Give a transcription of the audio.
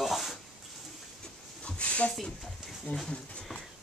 Спасибо.